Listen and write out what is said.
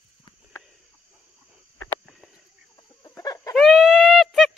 It's